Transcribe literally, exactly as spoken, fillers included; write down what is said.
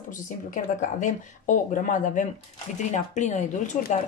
Pur și simplu, chiar dacă avem o grămadă, avem vitrina plină de dulciuri, dar